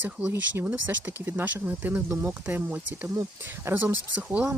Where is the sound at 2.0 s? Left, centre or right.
Right.